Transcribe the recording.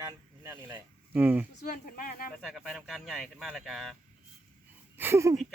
กันแนวนี้แหละ ส่วนเพิ่นมานำ ไปใส่กันไปนำกันใหญ่ขึ้นมาแล้วก็